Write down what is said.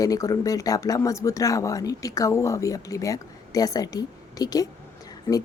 जेणेकरून बेल्ट आपला मजबूत राहावा आणि टिकाऊ व्हावी आपली बॅग त्यासाठी. ठीक आहे. आणि.